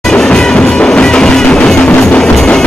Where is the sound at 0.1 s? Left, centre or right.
Centre.